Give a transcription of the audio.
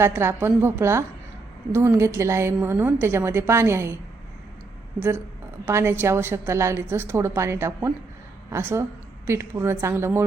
तर आपण भोपळा धुवून घेतलेला आहे म्हणून त्याच्यामध्ये पाणी आहे. जर पाण्याची आवश्यकता लागली तर थोडं पाणी टाकून असं पीठ पूर्ण चांगलं मळून.